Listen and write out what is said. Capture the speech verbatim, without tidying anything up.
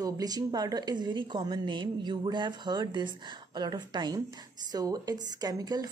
So bleaching powder is very common name. You would have heard this a lot of time. So its chemical